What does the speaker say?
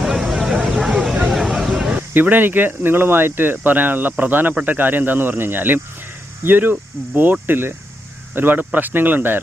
ഇവിടെ എനിക്ക് നിങ്ങളുമായിട്ട് പറയാനുള്ള പ്രധാനപ്പെട്ട കാര്യം എന്താണെന്ന് പറഞ്ഞു കഴിഞ്ഞാൽ, ഈ ഒരു ബോട്ടിൽ ഒരുപാട് പ്രശ്നങ്ങളുണ്ടായിരുന്നു.